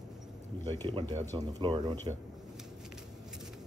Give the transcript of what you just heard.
You like it when Dad's on the floor, don't you?